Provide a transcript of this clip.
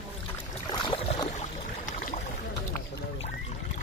(no speech)